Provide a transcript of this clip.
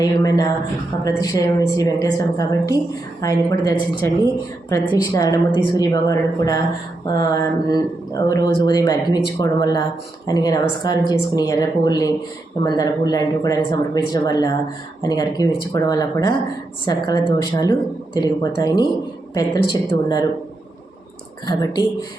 దైవమైన ప్రత్యక్ష దైవమైన శ్రీ వెంకటేశ్వర స్వామి కాబట్టి ఆయన కూడా దర్శించండి. ప్రత్యక్ష నారాయణమూర్తి సూర్య భగవానుడు కూడా రోజు ఉదయం అర్ఘ్యం ఇచ్చుకోవడం వల్ల, ఆయనకి నమస్కారం చేసుకుని ఎర్ర పువ్వుల్ని, మందార పువ్వులు లాంటివి కూడా ఆయన సమర్పించడం వల్ల, ఆయనకి అర్ఘ్యం ఇచ్చుకోవడం వల్ల కూడా సకల దోషాలు తొలగిపోతాయని పెద్దలు చెప్తూ ఉన్నారు. కాబట్టి.